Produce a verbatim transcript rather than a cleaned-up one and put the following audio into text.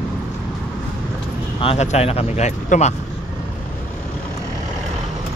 Ah, sa China kami, guys. Ito ma.